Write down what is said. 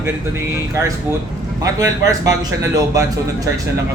Ganito ni Carsboot. Mga 12 hours bago siya nalobat, so nag-charge na lang.